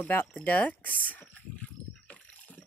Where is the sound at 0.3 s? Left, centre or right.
Left.